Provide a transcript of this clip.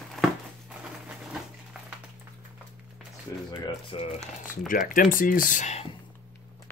I got some Jack Dempsey's.